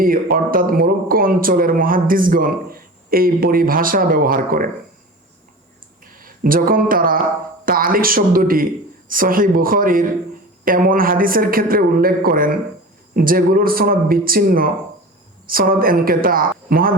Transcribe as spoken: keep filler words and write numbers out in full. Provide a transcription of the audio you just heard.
অর্থাৎ মরক্কো অঞ্চলের মুহাদ্দিসগণ এই পরিভাষা ব্যবহার করেন যখন তারা তালিক শব্দটি সহিহ বুখারীর এমন হাদিসের ক্ষেত্রে উল্লেখ করেন যেগুলোর সনদ বিচ্ছিন্ন, সনদ এনকেতা।